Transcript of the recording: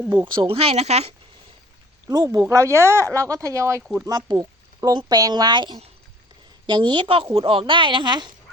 บุกส่งให้นะคะ ลูกบุกเราเยอะเราก็ทยอยขุดมาปลูกลงแปลงไว้ อย่างนี้ก็ขุดออกได้นะคะ